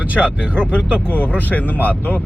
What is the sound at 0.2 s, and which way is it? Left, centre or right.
Speech, centre.